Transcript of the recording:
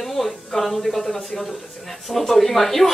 も柄の出方が違うってことですよね。その通り、今。